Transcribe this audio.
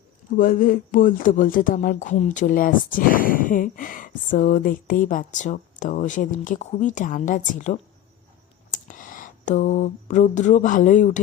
তোমাদের বলতে বলতে তো আমার ঘুম চলে আসছে। সো দেখতেই পাচ্ছ, তো সেদিনকে খুবই ঠান্ডা ছিল, তো রৌদ্র ভালোই উঠে।